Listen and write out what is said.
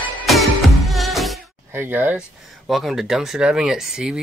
Hey guys, welcome to Dumpster Diving at CB.